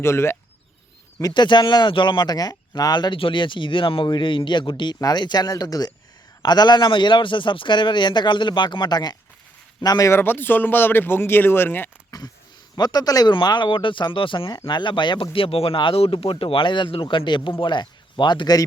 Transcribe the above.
சொல்லுவேன். மித்த சேனலில் நான் சொல்ல மாட்டேங்க. நான் ஆல்ரெடி சொல்லியாச்சு. இது நம்ம வீடு, இந்தியா குட்டி, நிறைய சேனல் இருக்குது. அதெல்லாம் நம்ம இளவரசர் சப்ஸ்கிரைபர் எந்த காலத்துலையும் பார்க்க மாட்டாங்க. நம்ம இவரை பற்றி சொல்லும்போது அப்படியே பொங்கி எழுவாருங்க. மொத்தத்தில் இவர் மாலை போட்டது சந்தோஷங்க. நல்லா பயபக்தியாக போகணும். அதை விட்டு போட்டு வலைதளத்தில் உட்காந்துட்டு எப்பவும் போல் வாத்துக்கறி.